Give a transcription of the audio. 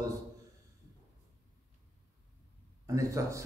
And it's that.